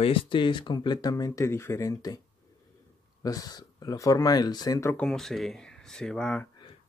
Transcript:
Este es completamente diferente. La forma del centro, cómo se va.